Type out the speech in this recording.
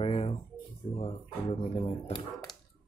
20 mm.